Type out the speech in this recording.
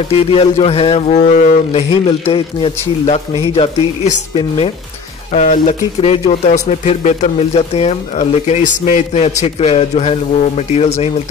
Material जो है वो नहीं मिलते, इतनी अच्छी लक नहीं जाती इस स्पिन में। लकी क्रेट जो होता है उसमें फिर बेहतर मिल जाते हैं, लेकिन इसमें इतने अच्छे जो है वो मटेरियल्स नहीं मिलते।